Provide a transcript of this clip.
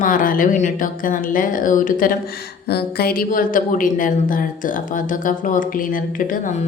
മാറാല വീണിട്ടൊക്കെ നല്ല ഒരു തരം കരി പോലത്തെ പൊടി ഉണ്ടായിരുന്നു താഴത്ത്. അപ്പോൾ അതൊക്കെ ഫ്ലോർ ക്ലീനർ ഇട്ടിട്ട്.